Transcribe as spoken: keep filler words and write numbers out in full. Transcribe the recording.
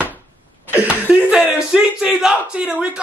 He said if she cheats, I'm cheating. We